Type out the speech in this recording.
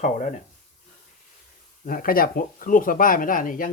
ข่าแล้วเนี่ย นะฮะขยับหัวลูกสะบ้าไม่ได้นี่ยัง